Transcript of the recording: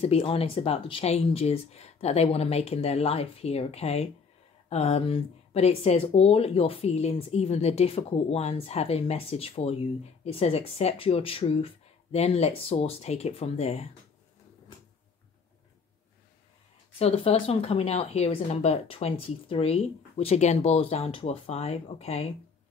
To be honest about the changes that they want to make in their life here, okay? But it says all your feelings, even the difficult ones, have a message for you. It says accept your truth, then let source take it from there. So the first one coming out here is a number 23, which again boils down to a 5, okay?